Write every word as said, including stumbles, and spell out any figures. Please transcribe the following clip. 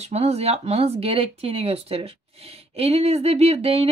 Çalışmanız, yapmanız gerektiğini gösterir. Elinizde bir değnek.